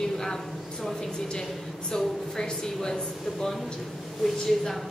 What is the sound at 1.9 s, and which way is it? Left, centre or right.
A woman's voice, centre.